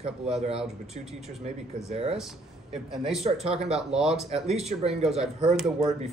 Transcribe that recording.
Couple other Algebra 2 teachers, maybe Cazares, and they start talking about logs, at least your brain goes, I've heard the word before.